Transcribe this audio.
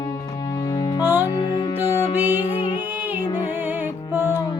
অন্তবিহীন এক।